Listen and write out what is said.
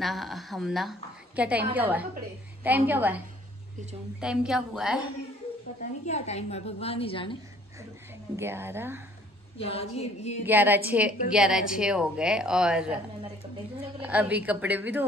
ना हम ना क्या टाइम क्या हुआ है, टाइम क्या हुआ है, टाइम क्या हुआ है, पता नहीं क्या टाइम है, भगवान ही जाने। 11:06 हो गए और अभी कपड़े भी धो।